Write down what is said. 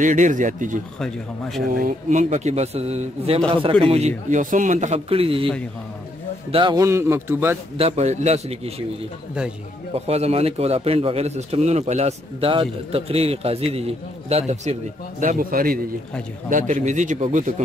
ډېر زیات دي جی. ښه جی، ښه، ماشاءالله. موږ پکې بس زیم را سره کوم جی، یو څو منتخب کړي دي جی. دا غون مکتوبات دا په لاس لیکي شوي دي. دا جی. په خوا زمانه کې دا پرنټ وغیرہ سیستم نه، په لاس. دا تقریر قاضي دی جی، دا تفسیر دی، دا بخاری دی جی، دا ترمذی چې په ګوتو.